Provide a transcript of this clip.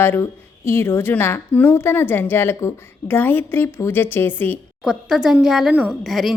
వారు ఈ రోజున నూతన జంజాలకు గాయత్రి పూజ చేసి కొత్త జంజాలను ధరించి.